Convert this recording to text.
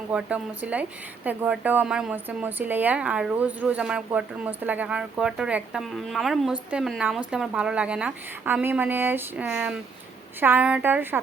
ঘরটাও মুছিলাই, তাই ঘরটাও আমার মুছিলাই। আর রোজ রোজ আমার ঘরটার মুছতে লাগে, কারণ ঘরটার একটা আমার মুছতে মানে না মুছলে আমার ভালো লাগে না। আমি মানে 9:30টার।